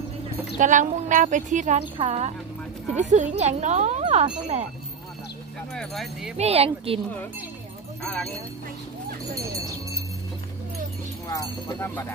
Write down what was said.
กำลังมุ่งหน้าไปที่ร้านค้า สิไปซื้ออหย่างเนาะคุณแม่ มีหยังกิน ว่าบ่ธรรมดา